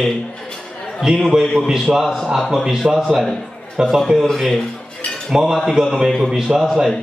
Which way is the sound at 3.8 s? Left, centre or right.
Right.